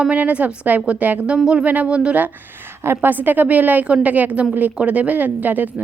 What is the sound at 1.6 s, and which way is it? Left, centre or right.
Speech, right.